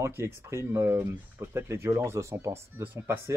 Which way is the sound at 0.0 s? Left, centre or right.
Right.